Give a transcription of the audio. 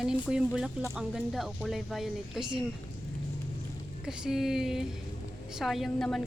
Tanim ko yung bulaklak, ang ganda o kulay violet. Kasi sayang naman.